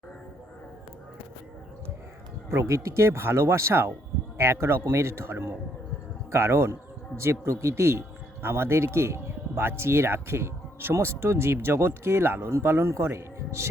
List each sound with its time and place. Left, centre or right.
2.5 s speech: right